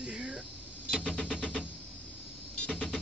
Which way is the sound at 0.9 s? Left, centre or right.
Left.